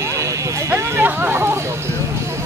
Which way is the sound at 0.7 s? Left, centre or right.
Right.